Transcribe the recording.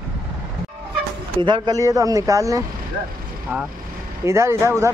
इधर कर लिए तो हम निकाल लें। हाँ इधर इधर उधर।